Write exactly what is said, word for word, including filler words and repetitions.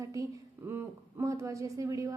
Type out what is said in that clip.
महत्त्वाचे असे व्हिडिओ.